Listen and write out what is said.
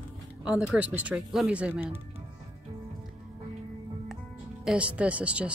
On the Christmas tree. Let me zoom in. This is just